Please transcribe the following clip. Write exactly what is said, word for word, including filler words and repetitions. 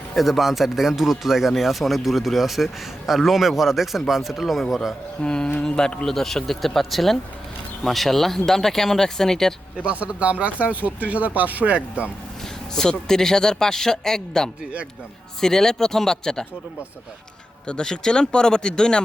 এই যে বান সাইড দেখেন, দূরত্ব জায়গা নিয়ে আছে, অনেক দূরে দূরে আছে, আর লোমে ভরা, দেখছেন বান সাইডটা লোমে ভরা। হুম, বাটগুলো দর্শক দেখতে পাচ্ছিলেন মাশাআল্লাহ। দামটা কেমন রাখছেন এটার? এই বাচ্চাটার দাম রাখছে আমি ছত্রিশ হাজার পাঁচশো একদম। ছত্রিশ হাজার পাঁচশো একদম। জি একদম। সিরিয়ালের প্রথম বাচ্চাটা। ছোট বাচ্চাটা। তো দর্শক চলুন পরবর্তী দুই নাম্বার।